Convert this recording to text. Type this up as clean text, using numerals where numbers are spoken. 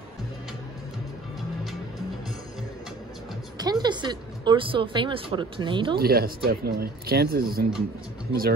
Kansas is also famous for the tornado? Yes, definitely. Kansas and Missouri.